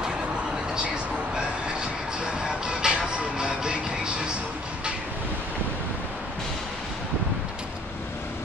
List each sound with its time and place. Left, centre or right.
2.2 s music: right